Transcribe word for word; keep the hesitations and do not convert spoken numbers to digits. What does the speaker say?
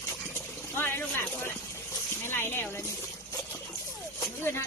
พอแล้วลูกหลานพอแล้วไม่ไรแล้วแล้วนี่ มื้ออื่นฮะ.